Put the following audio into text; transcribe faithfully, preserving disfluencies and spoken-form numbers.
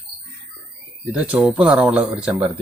ഇത് ചുവപ്പ് നിറമുള്ള ഒരു ചെമ്പരത്തി.